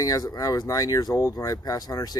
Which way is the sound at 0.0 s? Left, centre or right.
Left.